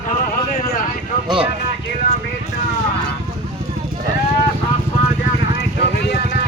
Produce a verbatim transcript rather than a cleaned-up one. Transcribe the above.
હા.